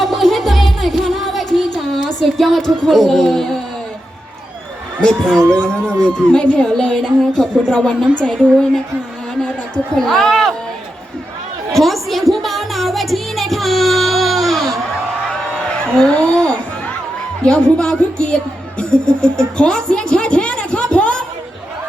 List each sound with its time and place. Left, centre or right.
0.0 s music: centre
4.9 s a woman's voice: centre
11.7 s chatter: centre
12.3 s music: centre
15.3 s a sound: centre
17.4 s speech: centre